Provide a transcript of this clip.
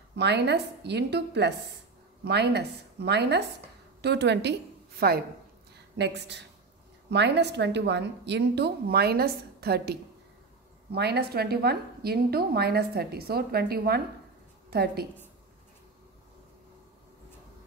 Minus into plus minus minus 225. Next, minus 21 into minus 30. Minus 21 into minus 30. So 21 30.